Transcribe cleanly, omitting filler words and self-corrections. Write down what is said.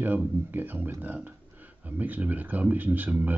See how we can get on with that. I'm mixing a bit of colour, mixing some.